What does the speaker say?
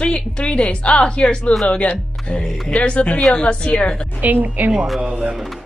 3 days. Oh, here's Lulu again. Hey. There's the three of us here. Ingwer. Lemon.